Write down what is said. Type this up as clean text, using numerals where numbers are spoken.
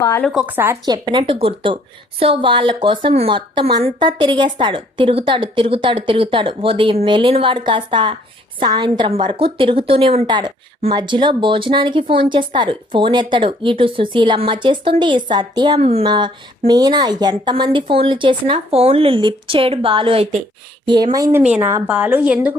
బాలుకు ఒకసారి చెప్పినట్టు గుర్తు. సో వాళ్ళ కోసం మొత్తం అంతా తిరిగేస్తాడు. తిరుగుతాడు తిరుగుతాడు తిరుగుతాడు. ఉదయం వెళ్ళిన వాడు కాస్త సాయంత్రం వరకు తిరుగుతూనే ఉంటాడు. మధ్యలో భోజనానికి ఫోన్ చేస్తారు, ఫోన్ ఎత్తడు. ఇటు సుశీలమ్మ చేస్తుంది, సత్యమ్మ, మీనా ఎంతమంది ఫోన్లు చేసినా ఫోన్లు లిఫ్ట్ చేయడు బాలు. అయితే ఏమైంది మీనా, బాలు ఎందుకు